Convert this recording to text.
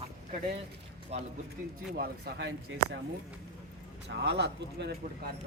అక్కడే వాళ్ళు గుర్తించి వాళ్ళకి సహాయం చేశాము. చాలా అద్భుతమైనటువంటి కార్యక్రమం.